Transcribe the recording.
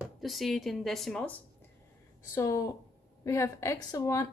to see it in decimals. So we have x sub 1,